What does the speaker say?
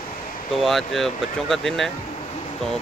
तो आज बच्चों का दिन है, तो।